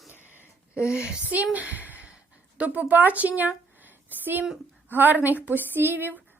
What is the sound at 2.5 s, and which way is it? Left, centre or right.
A woman's voice, right.